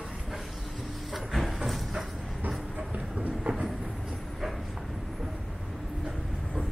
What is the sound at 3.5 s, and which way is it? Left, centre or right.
Train, right.